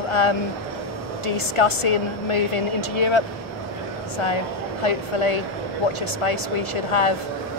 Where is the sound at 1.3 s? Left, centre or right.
Left.